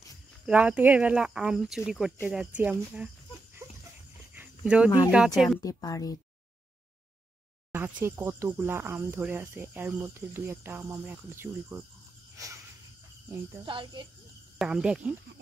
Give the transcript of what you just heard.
রাতের বেলা আম চুরি করতে যাচ্ছি আমরা। যদি গাছে জানতে পারে। গাছে কতগুলা আম ধরে আছে, এর মধ্যে দুই একটা আম আমরা এখন চুরি করব। এই তো আম দেখেন।